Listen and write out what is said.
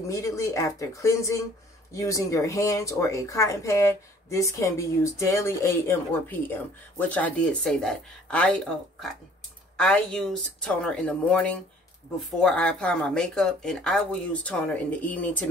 Immediately after cleansing, using your hands or a cotton pad. This can be used daily, AM or PM, which I did say that. Cotton. I use toner in the morning before I apply my makeup, and I will use toner in the evening to